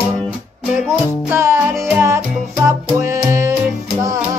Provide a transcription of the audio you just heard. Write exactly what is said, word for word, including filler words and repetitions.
Me gustaría tus apuestas.